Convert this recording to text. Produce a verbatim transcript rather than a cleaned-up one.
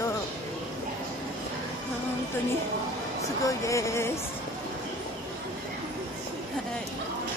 本当にすごいです。はい。